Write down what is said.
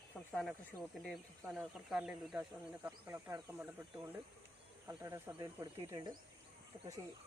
സംസ്ഥാന കൃഷി വകുപ്പിന്റെയും സംസ്ഥാന സർക്കാരിന്റെയും ദുരിതാശ്വാസത്തിന്റെ കളക്ടറടക്കം ബന്ധപ്പെട്ടുകൊണ്ട് കളക്ടറുടെ ശ്രദ്ധയിൽപ്പെടുത്തിയിട്ടുണ്ട്. കൃഷി.